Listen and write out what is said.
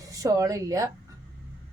ഷോളില്ല.